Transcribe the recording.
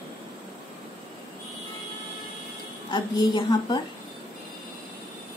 अब ये यहाँ पर।